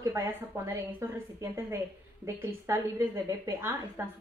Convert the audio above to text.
Que vayas a poner en estos recipientes de cristal libres de BPA están.